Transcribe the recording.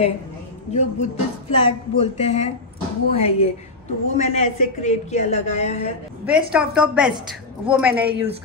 जो Buddhist flag बोलते हैं वो है ये, तो वो मैंने ऐसे क्रिएट किया, लगाया है। Best of the best वो मैंने यूज़।